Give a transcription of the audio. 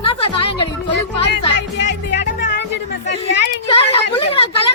என்ன சார் நியாயம் கிடைக்கும் சொல்லுங்க பாருங்க சார். இந்த இடமே அழிஞ்சிடுமே சார். சார், என் பிள்ளைங்க நான் கல்யாணம்.